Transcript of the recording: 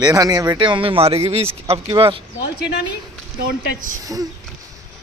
लेना नहीं है बेटे, मम्मी मारेगी भी अब की बार। बॉल छेना नहीं, don't touch.